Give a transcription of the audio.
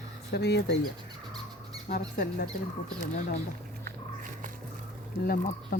ചെറിയ തയ്യ നിറച്ച് എല്ലാത്തിലും പൂത്തിട്ടുണ്ട്. കണ്ടോ, എല്ലാം മൊത്തം.